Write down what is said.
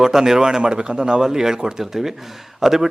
ತೋಟ ನಿರ್ವಹಣೆ ಮಾಡಬೇಕಂತ ನಾವಲ್ಲಿ ಹೇಳ್ಕೊಡ್ತಿರ್ತೀವಿ. ಅದು ಬಿಟ್ಟು.